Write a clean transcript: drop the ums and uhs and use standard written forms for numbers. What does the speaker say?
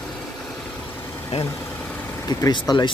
Ayan. Kikristallize.